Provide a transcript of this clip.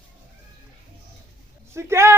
Sige!